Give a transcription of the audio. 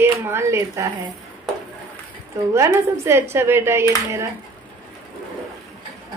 ये मान लेता है। तो हुआ ना सबसे अच्छा बेटा ये मेरा।